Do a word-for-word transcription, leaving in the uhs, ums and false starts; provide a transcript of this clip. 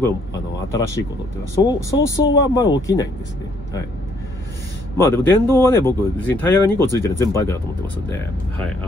ごいあの新しいことっていうのは、そう、そうそうはまあ起きないんですね。はい。まあでも電動はね、僕別にタイヤがにこついてる全部バイクだと思ってますんで、はい。